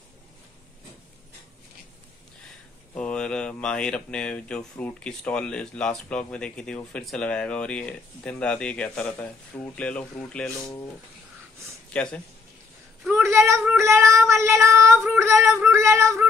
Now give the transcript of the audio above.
और माहिर अपने जो फ्रूट की स्टॉल इस लास्ट ब्लॉग में देखी थी वो फिर से लगाएगा। और ये दिन रात ये कहता रहता है फ्रूट ले लो, फ्रूट ले लो। कैसे? फ्रूट ले लो, फ्रूट ले लो, फल ले लो, फ्रूट ले लो, फ्रूट ले लो, फ्रूट।